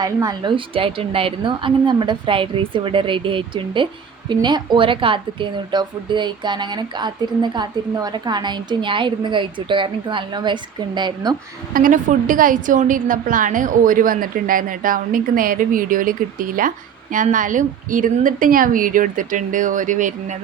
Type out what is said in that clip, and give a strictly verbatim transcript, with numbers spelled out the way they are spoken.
നല്ല ഇഷ്ടമായിട്ടുണ്ടായിരുന്നു. അങ്ങനെ നമ്മുടെ ഫ്രൈഡ് റൈസ് ഇവിടെ റെഡി ആയിട്ടുണ്ട്. പിന്നെ ഓരെ കാത്തിരിക്കുന്നു കേട്ടോ ഫുഡ് കഴിക്കാൻ. അങ്ങനെ കാത്തിരുന്ന് കാത്തിരുന്ന് ഓരെ കാണാനായിട്ട് ഞാൻ ഇരുന്ന് കഴിച്ചു കേട്ടോ, കാരണം എനിക്ക് നല്ല വിശക്കുണ്ടായിരുന്നു. അങ്ങനെ ഫുഡ് കഴിച്ചുകൊണ്ടിരുന്നപ്പോഴാണ് ഓര് വന്നിട്ടുണ്ടായിരുന്നത് കേട്ടോ. അതുകൊണ്ട് എനിക്ക് നേരെ വീഡിയോയിൽ കിട്ടിയില്ല. ഞാൻ എന്നാലും ഇരുന്നിട്ട് ഞാൻ വീഡിയോ എടുത്തിട്ടുണ്ട് ഓര് വരുന്നത്.